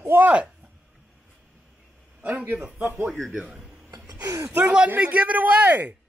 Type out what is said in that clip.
What? I don't give a fuck what you're doing. They're letting me give it away.